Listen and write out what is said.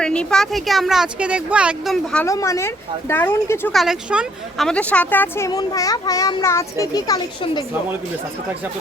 নিপা থেকে আমরা আজকে দেখব একদম ভালো মানের দারুণ কিছু কালেকশন। আমাদের সাথে আছে এমন ভাইয়া। ভাইয়া, আমরা আজকে কি কালেকশন দেখব? আসসালামু আলাইকুম। আজকে থাকছে আপনার।